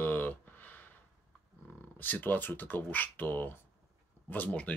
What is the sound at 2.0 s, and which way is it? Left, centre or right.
Speech, left.